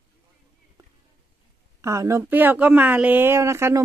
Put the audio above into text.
นมเปรี้ยวก็มาแล้วนะคะนม